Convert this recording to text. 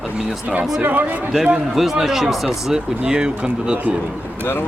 Адміністрації, де він визначився з однією кандидатурою.